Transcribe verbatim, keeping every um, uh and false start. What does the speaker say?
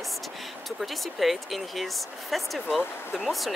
To participate in his festival, the Mossonet.